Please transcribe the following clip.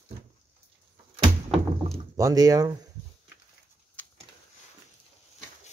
Bon dia.